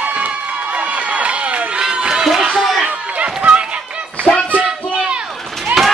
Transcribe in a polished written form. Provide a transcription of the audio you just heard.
Stop that foot.